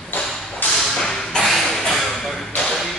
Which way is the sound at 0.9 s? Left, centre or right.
Centre.